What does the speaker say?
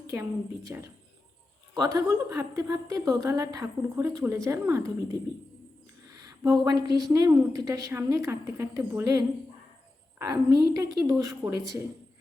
কেমন বিচার। কথাগুলো ভাবতে ভাবতে দোতলা ঠাকুর ঘরে চলে যান মাধবী দেবী। ভগবান কৃষ্ণের মূর্তিটার সামনে কাঁদতে কাঁদতে বলেন, মেয়েটা কি দোষ করেছে?